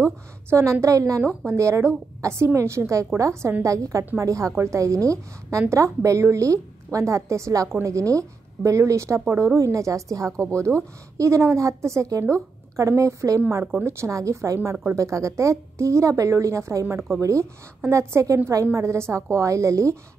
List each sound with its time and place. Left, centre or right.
0.0 s a woman's voice: right